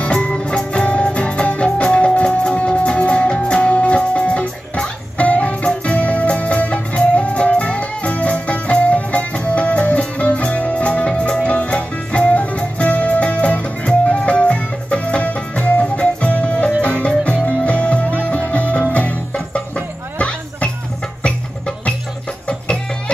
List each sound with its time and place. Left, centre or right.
0.2 s music: left